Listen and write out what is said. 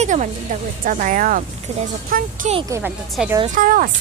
케이크를 만든다고 했잖아요. 그래서 팬케이크를 만들 재료를 사러 왔어요.